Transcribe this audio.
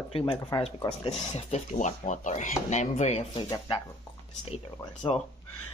3 microfarads because this is a 50 watt motor and I'm very afraid that that will cook the stator coil. So